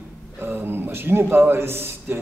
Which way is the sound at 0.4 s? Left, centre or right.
Right.